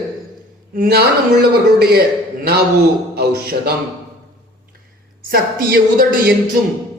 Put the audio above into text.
ஞானமுள்ளவர்களுடைய நாவு ஔஷதம். சத்திய உதடு என்றும்.